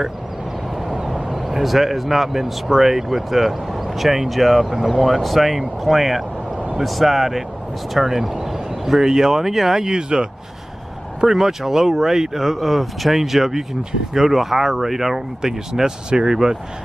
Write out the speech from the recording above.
Has not been sprayed with the ChangeUp, and the one same plant beside it is turning very yellow. And again, I used a pretty much a low rate of ChangeUp. You can go to a higher rate. I don't think it's necessary, but